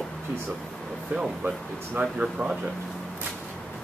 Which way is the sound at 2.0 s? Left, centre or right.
Right.